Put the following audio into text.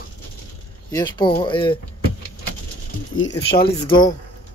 יש פה, אפשר לסגור.